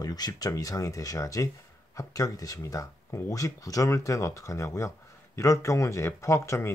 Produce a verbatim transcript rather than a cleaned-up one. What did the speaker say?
육십 점 이상이 되셔야지 합격이 되십니다. 그럼 오십구 점일 때는 어떡하냐고요? 이럴 경우 이제 에프 학점이